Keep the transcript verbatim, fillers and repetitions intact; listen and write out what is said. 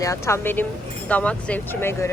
Ya tam benim damak zevkime göre.